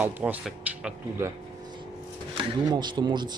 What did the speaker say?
Просто оттуда. Думал, что может.